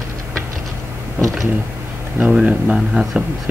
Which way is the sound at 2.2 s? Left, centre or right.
Centre.